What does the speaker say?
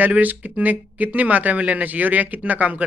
Aloe vera कितनी मात्रा में लेना चाहिए और यह कितना काम करता।